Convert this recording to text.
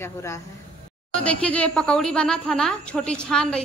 हो रहा है। तो देखिए जो ये पकौड़ी बना था ना, छोटी छान रही।